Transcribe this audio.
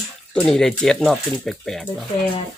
ตัวนี้ได้เจ็ดเนาะเป็นแปลกๆเนาะ แปด